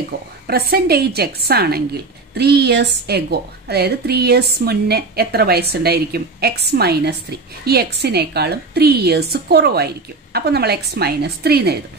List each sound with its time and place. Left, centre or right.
0.1 s a woman's voice: right